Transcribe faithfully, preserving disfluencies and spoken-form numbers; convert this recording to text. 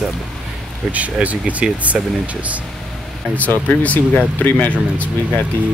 Which, as you can see, it's seven inches. All right, so previously we got three measurements. We got the